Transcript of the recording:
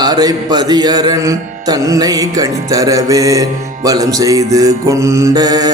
அரைப்பதியரன் தன்னை கணித்தரவே வலம் செய்து கொண்ட.